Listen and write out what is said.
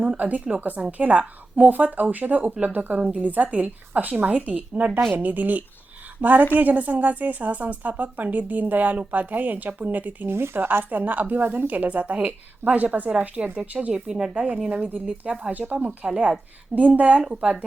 अधिक लोकसंख्येला मोफत औषधं उपलब्ध करून दिली जातील, अशी माहिती नड्डा यांनी दिली. भारतीय जनसंघाचे सहसंस्थापक पंडित दीनदयाल उपाध्याय यांच्या पुण्यतिथीनिमित्त आज त्यांना अभिवादन केलं जात आहे. भाजपाचे राष्ट्रीय अध्यक्ष JP Nadda यांनी नवी दिल्लीतल्या भाजपा मुख्यालयात दीनदयाल उपाध्याय.